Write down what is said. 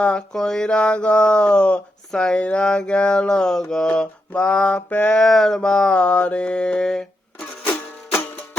কইরা গো সাইরা গেল গো বাপের বাড়ি।